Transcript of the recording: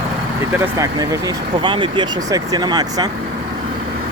I teraz tak, najważniejsze, chowamy pierwszą sekcję na maksa.